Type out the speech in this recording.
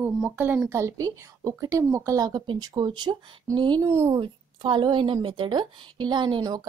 మొక్కలను కలిపి ఒకటే మొక్కలాగా పెంచుకోవచ్చు. నేను ఫాలో అయిన మెథడ్ ఇలా నేను ఒక